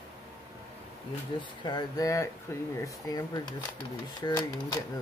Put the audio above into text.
You discard that, clean your stamper just to be sure you can get no